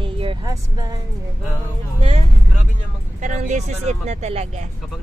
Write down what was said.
Your husband, your wife, Oo. Na? Grabe niya Parang this is it na talaga. Kapag